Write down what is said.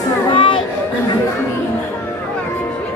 I'm the queen.